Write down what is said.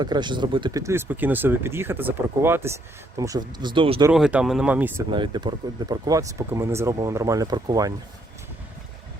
Краще зробити петлю і спокійно собі під'їхати, запаркуватись, тому що вздовж дороги там і нема місця навіть де паркуватись, поки ми не зробимо нормальне паркування.